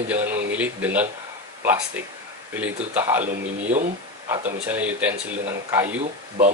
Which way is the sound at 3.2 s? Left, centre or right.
Right.